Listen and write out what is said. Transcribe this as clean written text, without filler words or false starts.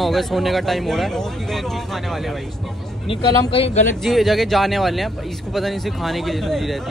हो गया, सोने का टाइम हो रहा है। बहुत ही गलत चीज़ खाने वाले भाई। नहीं कल हम कहीं गलत जगह जाने वाले हैं, इसको पता नहीं सिर्फ खाने के लिए सूझी रहती है।